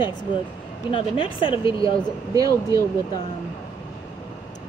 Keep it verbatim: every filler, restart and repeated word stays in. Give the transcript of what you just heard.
Textbook. You know, the next set of videos, they'll deal with um,